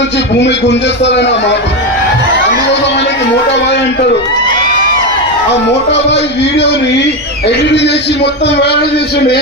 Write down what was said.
నుంచి భూమి గుంజేస్తారని ఆ మాట. అందుకోసం ఆయనకి మోటాబాయ్ అంటారు. ఆ మోటాబాయ్ వీడియోని ఎడిట్ చేసి మొత్తం వైరల్ చేసిండు.